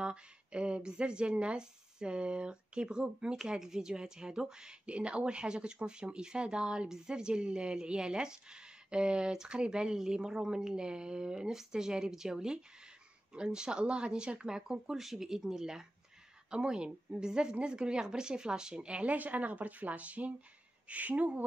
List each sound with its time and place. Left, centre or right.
0.0 s a woman's voice: right
19.1 s speech: right